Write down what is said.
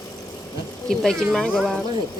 กินไปกินมาก็ว่า